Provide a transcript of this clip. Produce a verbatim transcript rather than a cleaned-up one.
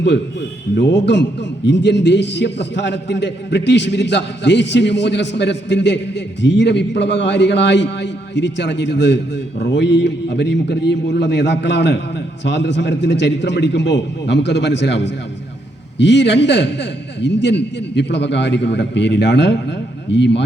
ലോകം ഇന്ത്യൻ ദേശീയ പ്രസ്ഥാനത്തിന്റെ, ബ്രിട്ടീഷ് വിരുദ്ധ ദേശീയ വിമോചന സമരത്തിന്റെ ധീര വിപ്ലവകാരികളായി തിരിച്ചറിഞ്ഞിരുന്നത് റോയിയും അബനി മുഖർജിയും പോലുള്ള നേതാക്കളാണ്. സ്വാതന്ത്ര്യ സമരത്തിന്റെ ചരിത്രം പഠിക്കുമ്പോൾ നമുക്കത് മനസ്സിലാവും. ഈ രണ്ട് ഇന്ത്യൻ വിപ്ലവകാരികളുടെ പേരിലാണ് ഈ.